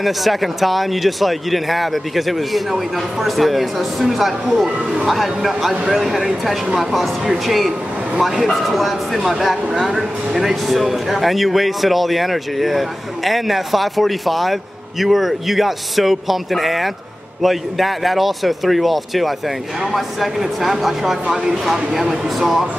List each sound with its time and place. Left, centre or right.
0.0 s speech: centre